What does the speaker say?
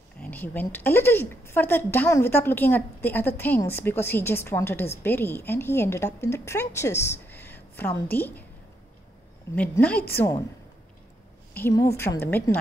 And he went a little further down without looking at the other things because he just wanted his berry, and he ended up in the trenches from the midnight zone. He moved from the midnight.